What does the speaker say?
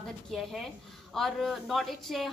स्वागत किया है और नॉर्थ ईस्ट से।